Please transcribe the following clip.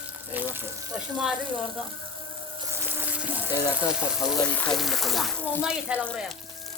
Eyvah eyvah. Başım ağrıyor orada. Evet arkadaşlar, halıları yıkayalım bakalım. Onlar yeter buraya.